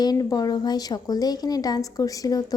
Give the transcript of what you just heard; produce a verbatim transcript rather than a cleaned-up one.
বড় ভাই সকলে এখানে ডান্স করছিল। তো।